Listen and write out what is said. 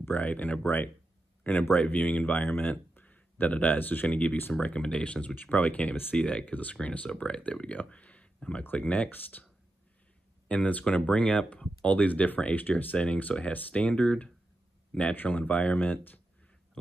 Bright in a bright viewing environment. Da da da. It's just going to give you some recommendations, which you probably can't even see that because the screen is so bright. There we go. I'm going to click next. And it's going to bring up all these different HDR settings. So it has standard, natural environment,